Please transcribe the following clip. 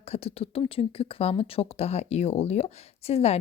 Katı tuttum çünkü kıvamı çok daha iyi oluyor. Sizler